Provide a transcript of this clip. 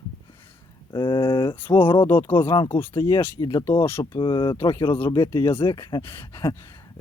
Свого роду, от коли зранку встаєш і для того, щоб трохи розробити язик,